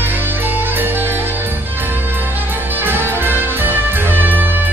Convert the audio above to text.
(no speech)